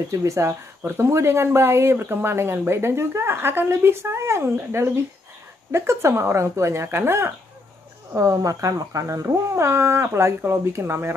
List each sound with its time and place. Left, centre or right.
0.1 s speech: right
8.1 s speech: right